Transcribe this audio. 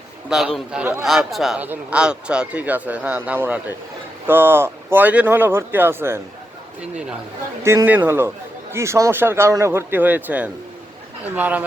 দাদনপুরে। আচ্ছা আচ্ছা, ঠিক আছে। হ্যাঁ, ধামইরহাটে। তো কয়দিন হলো ভর্তি আছেন? 3 দিন হয়। 3 দিন হলো। কি সমস্যার কারণে ভর্তি হয়েছেন? মারা।